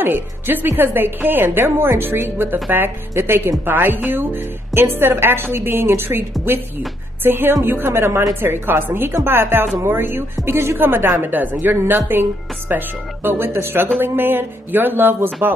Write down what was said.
It just because they can. They're more intrigued with the fact that they can buy you instead of actually being intrigued with you. To him, you come at a monetary cost, and he can buy 1,000 more of you because you come a dime a dozen. You're nothing special. But with the struggling man, your love was bought.